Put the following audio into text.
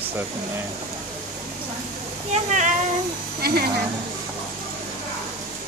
Stuff in there. Yeah.